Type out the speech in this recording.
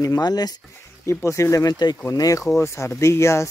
Animales y posiblemente hay conejos, ardillas.